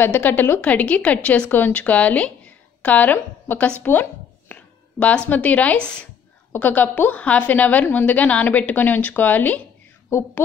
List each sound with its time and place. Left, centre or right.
0.0 s speech: left
3.8 s a sound: left
5.3 s a woman's voice: centre